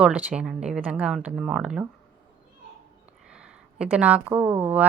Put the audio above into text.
Gold chain అండి. ఈ విధంగా ఉంటుంది మోడలు. ఇది నాకు.